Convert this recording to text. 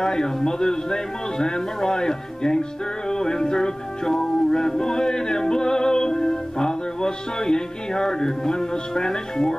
Mother's name was Ann Maria, Yanks through and through, Joe red, white, and blue. Father was so Yankee-hearted when the Spanish War.